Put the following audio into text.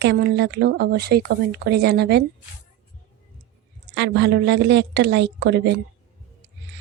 কেমন লাগলো অবশ্যই কমেন্ট করে জানাবেন, আর ভালো লাগলে একটা লাইক করবেন।